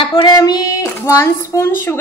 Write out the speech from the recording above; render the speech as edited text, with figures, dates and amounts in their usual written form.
তারপরে আমি 1 spoon sugar.